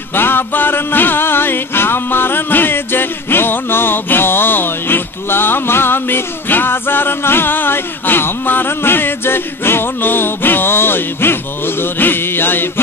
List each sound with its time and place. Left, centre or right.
0.1 s music: left